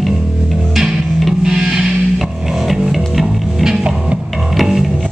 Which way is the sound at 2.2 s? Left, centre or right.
Centre.